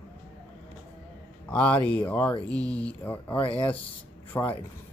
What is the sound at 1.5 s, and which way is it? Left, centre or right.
Speech, centre.